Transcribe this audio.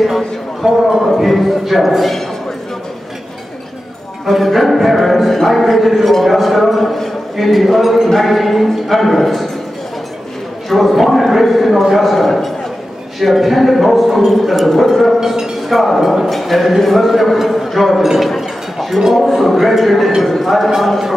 Court of Appeals judge. Her grandparents migrated to Augusta in the early 1900s. She was born and raised in Augusta. She attended law school as a Woodruff Scholar at the University of Georgia. She also graduated with high honors.